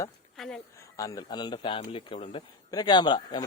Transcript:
അനലിന്റെ family ഒക്കെ ഇവിടെ ഉണ്ട്. പിന്നെ ക്യാമറ.